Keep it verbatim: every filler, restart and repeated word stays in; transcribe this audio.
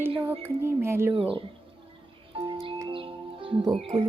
লগ্নে মেলো। বকুল।